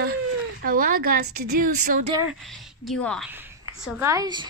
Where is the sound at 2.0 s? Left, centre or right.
Centre.